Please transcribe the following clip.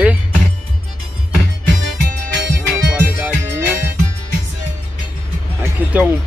Uma qualidadezinha. Aqui tem um